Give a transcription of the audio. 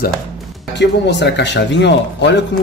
Aqui eu vou mostrar com a chavinha, ó. Olha como